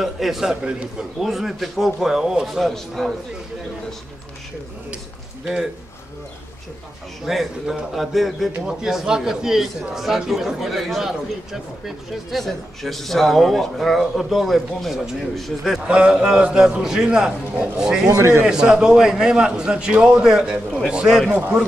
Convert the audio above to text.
E sad, uzmite koliko je ovo sad. Gde? Ne, a gde ti Ovo ti je svaka ti je santimetar, 1, 2, 3, 4, 5, 6, 7. A ovo, dole je pomereno, 60. Da dužina se izmere, sad ovaj nema, znači ovde sedmu.